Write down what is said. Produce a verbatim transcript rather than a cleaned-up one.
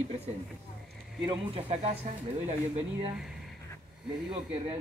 Presentes. Quiero mucho a esta casa, le doy la bienvenida. Les digo que realmente